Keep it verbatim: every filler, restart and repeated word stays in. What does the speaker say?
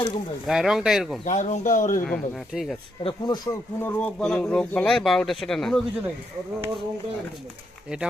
এরকম ভাই। গায়ের রংটা এরকম। গায়ের রংটা ওর এরকম ভাই। হ্যাঁ, ঠিক আছে। এটা কোনো স- কোনো রোগ বালা কোনো রোগ বালাই বা ওটা সেটা না, কোনো কিছু নেই, ওর ওর রংটা এরকম ভাই। এটা।